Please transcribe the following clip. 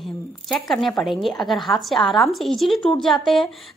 Check करने पड़ेंगे। अगर हाथ से आराम से इजीली टूट जाते हैं।